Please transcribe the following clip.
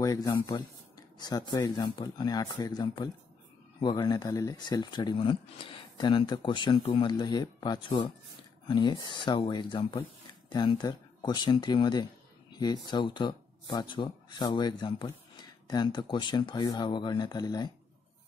Example, सातवं example आणि आठवं example वगळण्यात आलेले सेल्फ स्टडी म्हणून. त्यानंतर क्वेश्चन टूमधलं हे पाचवं आणि हे सहावं एक्झाम्पल. त्यानंतर क्वेश्चन थ्रीमध्ये हे चौथं, पाचवं, सहावं एक्झाम्पल. त्यानंतर क्वेश्चन फाईव्ह हा वगळण्यात आलेला आहे.